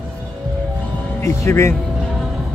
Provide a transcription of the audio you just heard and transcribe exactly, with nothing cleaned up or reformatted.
iki bin.